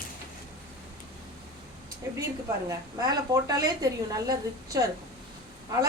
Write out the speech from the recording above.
எப்படி இருக்கு பாருங்க. மேலே போட்டாலே தெரியும், நல்லா ரிச்சாக இருக்கும்.